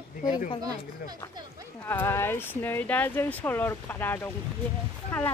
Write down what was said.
बोरै ओंखारगोन आं? नै दा जों सरलपारा दंफैयो। साला।